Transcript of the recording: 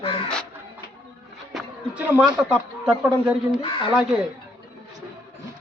ఇచ్చిన మాట తప్పడం జరిగింది. అలాగే.